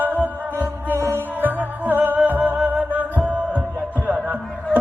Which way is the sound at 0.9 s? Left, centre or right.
Right.